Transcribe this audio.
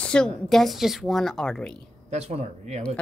So that's just one artery. That's one artery, yeah.